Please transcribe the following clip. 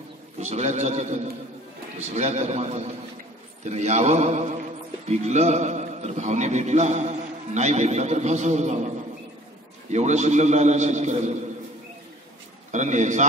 तो सगळ्याच जातीत आहे, तो सगळ्याच धर्मात आहे. त्यानं यावं, पिकलं तर भावने भेटला, नाही भेटला तर भासावर जावं. एवढं शिल्लक राहिलं शेतकऱ्याला. कारण याचा.